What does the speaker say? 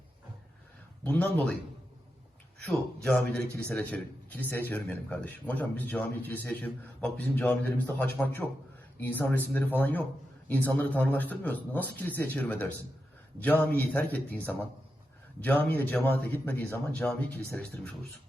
Bundan dolayı şu camileri kiliseye çevirmeyelim kardeşim. Hocam biz camiyi kiliseye çevir. Bak bizim camilerimizde haç maç yok. İnsan resimleri falan yok. İnsanları tanrılaştırmıyoruz. Nasıl kiliseye çevirme dersin? Camiyi terk ettiğin zaman, camiye cemaate gitmediğin zaman camiyi kiliseleştirmiş olursun.